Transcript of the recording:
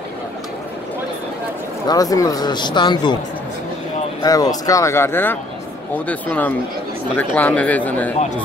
Nalazimo se na štandu, evo, Scala Gardena. Ovde su nam reklame vezane.